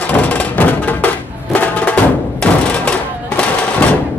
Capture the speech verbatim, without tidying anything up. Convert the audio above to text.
(no speech)